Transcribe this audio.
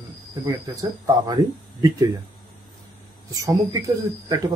এবং একটা হচ্ছে তাপহারী বিক্রিয়া। সম্মুখ বিক্রিয়া যদি একটা।